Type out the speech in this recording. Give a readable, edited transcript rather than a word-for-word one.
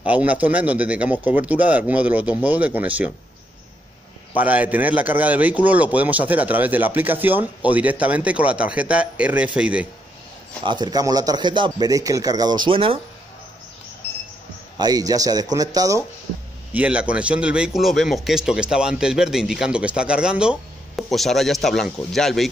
A una zona en donde tengamos cobertura de alguno de los dos modos de conexión. Para detener la carga del vehículo lo podemos hacer a través de la aplicación o directamente con la tarjeta RFID. Acercamos la tarjeta, veréis que el cargador suena. Ahí ya se ha desconectado. Y en la conexión del vehículo vemos que esto que estaba antes verde indicando que está cargando, pues ahora ya está blanco. Ya el vehículo